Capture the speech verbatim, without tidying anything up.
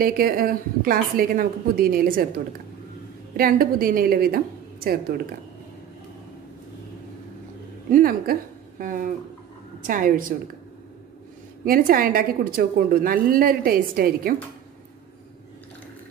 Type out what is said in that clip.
ലേക്ക് ഗ്ലാസ്സിലേക്ക് നമുക്ക് പുതിനയില ചേർത്ത് കൊടുക്കാം. രണ്ട് പുതിനയില വീതം ചേർത്ത് കൊടുക്കാം. ഇനി നമുക്ക് ചായ ഒഴിച്ച് കൊടുക്കാം. ഇങ്ങനെ ചായ ഉണ്ടാക്കി കുടിച്ച് നോക്കൊണ്ടു നല്ലൊരു ടേസ്റ്റ് ആയിരിക്കും.